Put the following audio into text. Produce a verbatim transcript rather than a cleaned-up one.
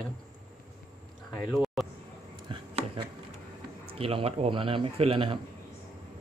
หายรั่ว โอเคครับ กี่ลองวัดโอห์มแล้วนะไม่ขึ้นแล้วนะครับ